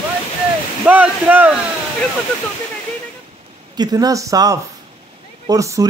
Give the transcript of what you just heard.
मातरम। कितना साफ और।